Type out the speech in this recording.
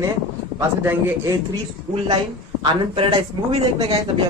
वहाँ से जाएंगे A3 school line Anand paradise movie देखने गए। अभी।